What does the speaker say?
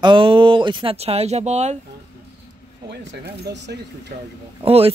Oh, it's not chargeable? Oh, wait a second. That one does say it's rechargeable. Oh, it's